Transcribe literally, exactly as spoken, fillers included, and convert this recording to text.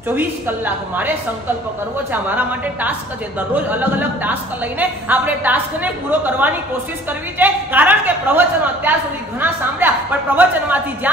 ચોવીસ કલાક મારે સંકલ્પ કરવો છે. આ મારા માટે ટાસ્ક છે. દરરોજ અલગ અલગ ટાસ્ક લઈને આપણે ટાસ્કને પૂરો કરવાની કોશિશ કરવી છે. કારણ કે પ્રવચનો અત્યાર સુધી ઘણા સાંભળ્યા, પણ પ્રવચનમાંથી જ્યાં